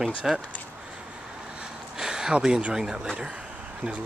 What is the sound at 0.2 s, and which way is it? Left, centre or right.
Speech, centre.